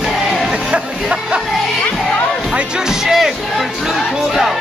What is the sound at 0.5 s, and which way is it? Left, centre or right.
Music, centre.